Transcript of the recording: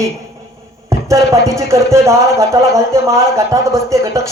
पित्तर पाठीची करते डाळ, घाटाला घालते माळ, घाटात बसते घटक.